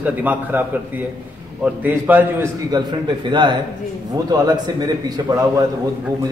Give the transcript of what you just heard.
का दिमाग खराब करती है, और तेजपाल जो इसकी गर्लफ्रेंड पे फिदा है वो तो अलग से मेरे पीछे पड़ा हुआ है, तो वो मुझे।